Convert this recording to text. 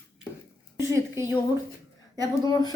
Жидкий йогурт. Я подумав, що